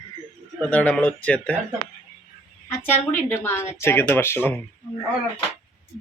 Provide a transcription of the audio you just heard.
അതാണ് നമ്മൾ അച്ചാറും കൂടി ഉണ്ട്, മാങ്ങ. ഉച്ചക്കത്തെ ഭക്ഷണം.